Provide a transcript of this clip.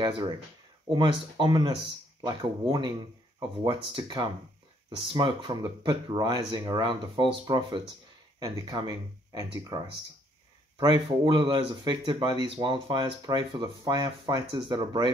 Gathering, almost ominous, like a warning of what's to come. The smoke from the pit rising around the false prophet and the coming Antichrist. Pray for all of those affected by these wildfires. Pray for the firefighters that are